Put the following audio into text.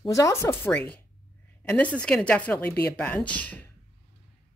was also free. And this is going to definitely be a bench.